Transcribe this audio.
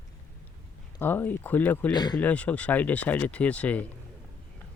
ওই খুলে খুলে খুলে সব সাইডে সাইডে থুয়েছে।